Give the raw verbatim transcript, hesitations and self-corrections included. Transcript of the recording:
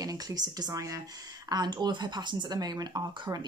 An inclusive designer, and all of her patterns at the moment are currently